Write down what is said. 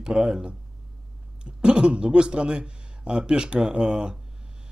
Правильно. С другой стороны, пешка.